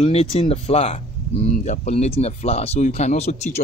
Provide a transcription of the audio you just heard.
Pollinating the flower. They are pollinating the flower. So you can also teach your